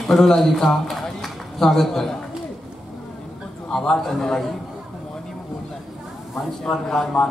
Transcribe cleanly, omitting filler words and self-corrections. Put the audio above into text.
बडोला जी का स्वागत करें। आभार चंदोला जी। मंच पर विराजमान।